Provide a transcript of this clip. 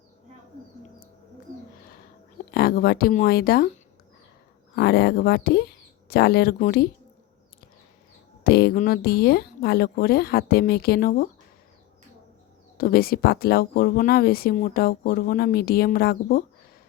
এক বাটি ময়দা আর এক বাটি চালের গুঁড়ি। তো এগুলো দিয়ে ভালো করে হাতে মেখে নেব। তো বেশি পাতলাও করব না, বেশি মোটাও করব না, মিডিয়াম রাখবো।